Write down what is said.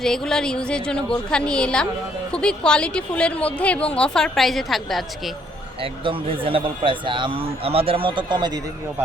Regular ইউজের জন্য বোরখা নিয়ে এলাম, খুবই কোয়ালিটি ফুলের মধ্যে এবং অফার প্রাইসে থাকবে আজকে। একদম রিজনেবল প্রাইসে, আমাদের মতো কমে দিতে কেউ।